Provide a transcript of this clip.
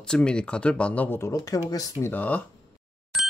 멋진 미니카들 만나보도록 해보겠습니다.